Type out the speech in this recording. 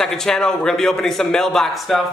Second channel, we're gonna be opening some mailbox stuff.